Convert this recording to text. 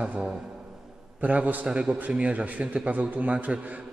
Prawo Starego Przymierza. Święty Paweł tłumaczy,